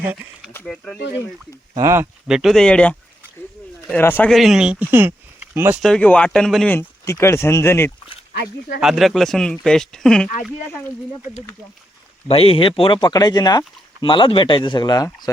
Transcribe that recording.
हा, भेटू दे येड्या, रसा करीन मी मस्तपैकी, वाटण बनवीन तिखट झणझणीत, अद्रक लसूण पेस्ट. आजीला सांगून जुन्या पद्धतीच्या. भाई, हे पोरं पकडायचे ना, मलाच भेटायचं सगळा.